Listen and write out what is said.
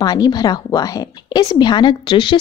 पानी भरा हुआ है। इस भयानक दृश्य।